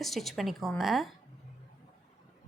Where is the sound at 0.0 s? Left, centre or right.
Centre.